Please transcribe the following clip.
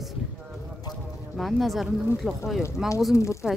Mani nazarimda mutlaqo yo'q. Man o'zim bir payt.